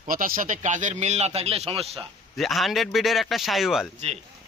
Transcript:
কথার সাথে কাজের মিল না থাকলে সমস্যা। যে 100 বিডের একটা শাহিওয়াল। জি।